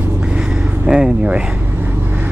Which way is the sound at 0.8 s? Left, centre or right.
Centre.